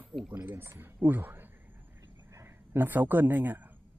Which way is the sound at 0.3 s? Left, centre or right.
Right.